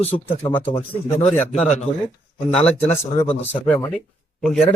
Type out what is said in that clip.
ಸೂಕ್ತ ಕ್ರಮ ತಗೊಂತೀವಿ. ಜನವರಿ 16, 17 ಒಂದ್ ನಾಲ್ಕು ಜನ ಸರ್ವೆ ಬಂದು ಸರ್ವೆ ಮಾಡಿ ಒಂದ್ ಎರಡು.